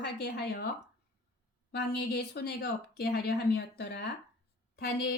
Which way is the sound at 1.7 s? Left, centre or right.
Left.